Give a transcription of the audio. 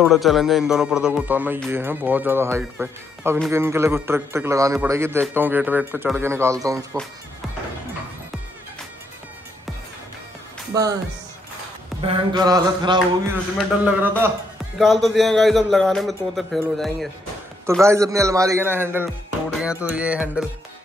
बड़ा चैलेंज है इन दोनों पर्दों को उतारना, ये है बहुत ज़्यादा हाइट पे। अब इनके लिए कुछ ट्रिक ट्रिक लगानी पड़ेगी। देखता हूँ गेट वेट पे चढ़ के निकालता हूँ इसको। बस भयंकर हालत खराब होगी, सच में डर लग रहा था। निकाल तो दिया गाइस, अब लगाने में तोते फेल हो जाएंगे। तो गाइस अपनी अलमारी के ना हैंडल टूट गए हैं, तो ये हैंडल।